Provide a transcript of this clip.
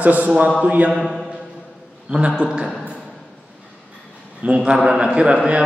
Sesuatu yang menakutkan. Mungkar dan Nakir artinya